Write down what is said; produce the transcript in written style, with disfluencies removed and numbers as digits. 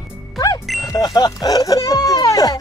谢谢。